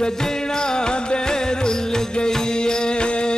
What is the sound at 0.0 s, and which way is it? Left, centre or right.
Music, left.